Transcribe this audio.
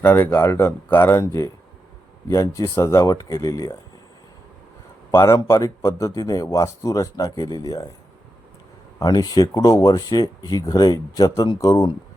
असणारे गार्डन, कारंजे यांची सजावट केलेली आहे. पारंपरिक पद्धतीने वास्तुरचना केलेली आहे आणि शेकडो वर्षे ही घरे जतन करून.